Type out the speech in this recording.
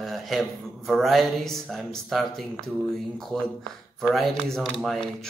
Have varieties. I'm starting to include varieties on my.